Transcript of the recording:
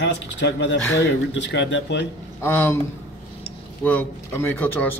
House, could you talk about that play or describe that play? Well, I mean, Coach R.